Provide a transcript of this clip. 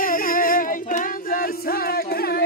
بنزر سنه.